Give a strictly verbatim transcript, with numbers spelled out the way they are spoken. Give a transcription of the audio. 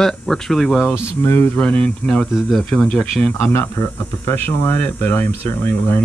But works really well, smooth running. Now with the, the fuel injection, I'm not pro a professional at it, but I am certainly learning.